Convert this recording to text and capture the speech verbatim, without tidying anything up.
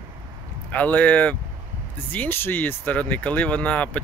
Але з іншої сторони, коли вона